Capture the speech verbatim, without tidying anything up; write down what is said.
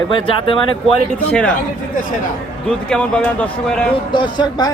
একবার যাতে মানে কোয়ালিটি সেরা। কোয়ালিটিতে সেরা। দুধ কেমন পাবেন দর্শক ভাইরা? দুধ দর্শক ভাই।